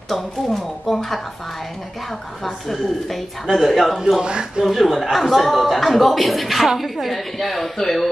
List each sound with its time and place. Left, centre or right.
0.1 s speech: centre
2.4 s speech: centre
4.2 s speech: centre
4.6 s speech: centre